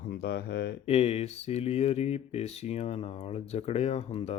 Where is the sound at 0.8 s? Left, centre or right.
Left.